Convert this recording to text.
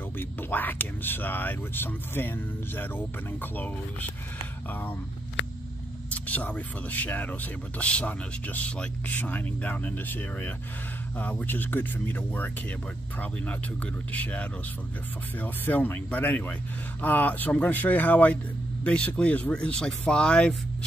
It'll be black inside with some fins that open and close. Sorry for the shadows here, but the sun is just like shining down in this area, which is good for me to work here, but probably not too good with the shadows for filming. But anyway, so I'm going to show you how I basically it's like five